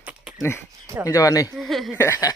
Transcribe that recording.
नै हिनजावा नै।